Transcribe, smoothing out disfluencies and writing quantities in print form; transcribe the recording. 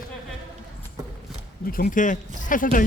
우리 경태 살살.